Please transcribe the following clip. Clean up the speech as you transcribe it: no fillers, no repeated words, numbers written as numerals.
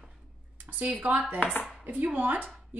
So you've got this. If you want, you